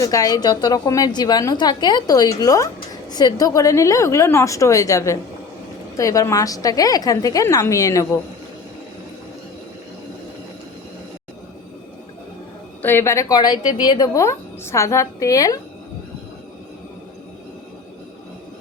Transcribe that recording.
গায়ে যত রকমের জীবাণু থাকে তো এইগুলো সেদ্ধ করে নিলে ওগুলো নষ্ট হয়ে যাবে। তো এবার মাছটাকে এখান থেকে নামিয়ে নেব। তো এবারে কড়াইতে দিয়ে দেবো সাদা তেল।